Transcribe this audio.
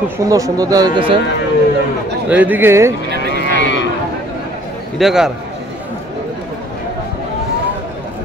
খুব সুন্দর সুন্দর দেওয়া যাইতেছে। এইদিকে এটা কার?